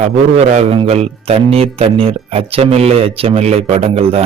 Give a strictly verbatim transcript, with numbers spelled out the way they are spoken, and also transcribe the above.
அபூர்வ ராகங்கள், தண்ணீர் தண்ணீர், அச்சமில்லை அச்சமில்லை படங்கள்தான்.